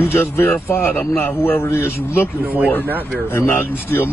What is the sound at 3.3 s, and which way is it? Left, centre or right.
Speech, left.